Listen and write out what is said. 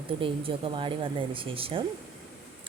വെളുത്തുള്ളി ഇഞ്ചിയൊക്കെ വാടി വന്നതിന് ശേഷം.